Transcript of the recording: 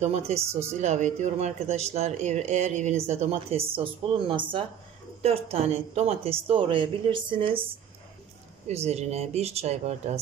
Domates sosu ilave ediyorum arkadaşlar. Eğer evinizde domates sos bulunmazsa 4 tane domates doğrayabilirsiniz. Üzerine 1 çay bardağı.